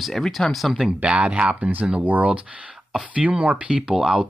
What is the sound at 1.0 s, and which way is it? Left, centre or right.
Speech, right.